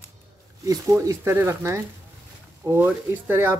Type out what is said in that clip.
इसको इस तरह रखना है और इस तरह आप।